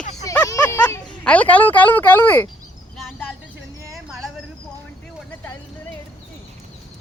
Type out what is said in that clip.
அதில் கழுவு கழுவு கழுவு. நான் அந்த ஆள்கிட்ட சொன்னேன், மழை வருது போவன்ட்டு உடனே தலையில எடுத்துச்சு.